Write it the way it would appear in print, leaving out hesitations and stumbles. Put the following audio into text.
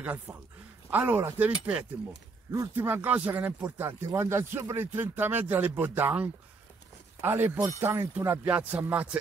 Calfan. Allora, ti ripeto, l'ultima cosa che è importante, quando al sopra i 30 metri alle Bodan, alle portano in una piazza ammazza.